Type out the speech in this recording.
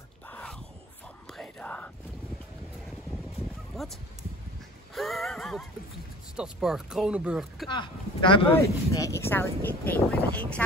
Parel van Breda. Wat? Stadspark Kronenburg. Ah, daar hebben we. Nee, ik zou het. Nee, ik zou.